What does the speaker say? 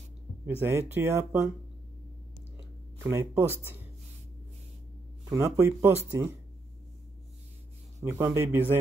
Bidhaa yetu hii hapa tunaiposti. Tunapoiposti ni kwamba hii bidhaa.